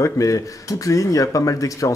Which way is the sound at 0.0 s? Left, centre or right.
Left.